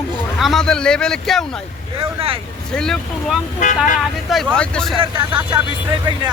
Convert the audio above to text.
আমাদের লেভেলে কেউ নাই, কেউ নাই। সিলেট টু রংপুর তার আগে তাই ভয়তেছে। চাচা বিশ্রাই পাই না।